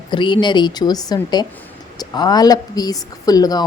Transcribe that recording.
Greenery చూస్తుంటే చాలా పీస్ఫుల్గా.